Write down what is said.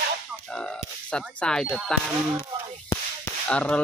ផ្សព្វផ្សាយទៅតាមរ